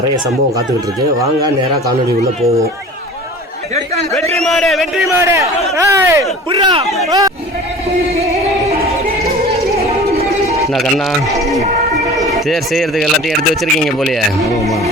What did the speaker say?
நிறைய சம்பவம் காத்துக்கிட்டு இருக்கு. வாங்க நேராக காணொலி உள்ளே போவோம். வெற்றி மாடு, வெற்றி மாடு. ஏய் புர்ரா. என்ன கண்ணா, தேர் செய்யறதுக்கு எல்லாத்தையும் எடுத்து வச்சிருக்கீங்க போலயே.